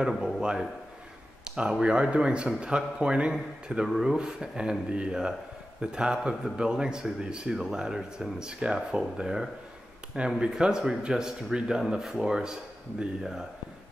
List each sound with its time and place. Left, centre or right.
0.0 s a man's voice: centre